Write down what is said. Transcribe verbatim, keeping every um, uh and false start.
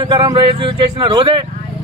రైతు చేసిన రోజే.